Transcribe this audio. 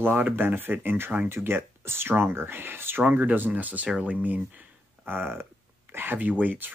Lot of benefit in trying to get stronger. Stronger doesn't necessarily mean heavy weights.